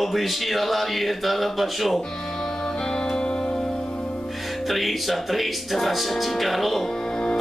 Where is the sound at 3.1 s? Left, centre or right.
Left.